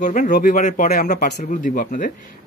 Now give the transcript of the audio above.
করবেন। রবিবারের পরে আমরা পার্সেলগুলো দিব আপনাদের।